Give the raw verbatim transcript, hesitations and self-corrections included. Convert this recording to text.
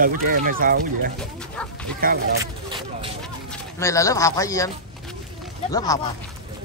Của trẻ em hay sao quý vị ơi? Thấy khá là đông. Này là lớp học hay gì anh? Lớp học à?